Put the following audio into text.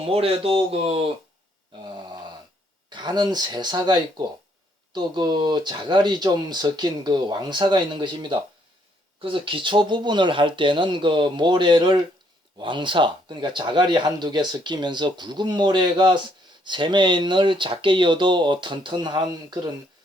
모래도 가는 새사가 있고 또 그 자갈이 좀 섞인 그 왕사가 있는 것입니다. 그래서 기초 부분을 할 때는 그 모래를 왕사, 그러니까 자갈이 한두 개 섞이면서 굵은 모래가 세면을 작게 이어도 튼튼한 그런.